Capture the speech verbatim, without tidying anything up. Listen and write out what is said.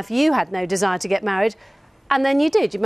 You had no desire to get married, and then you did. You